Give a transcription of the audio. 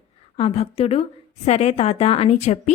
ఆ భక్తుడు సరే తాత అని చెప్పి.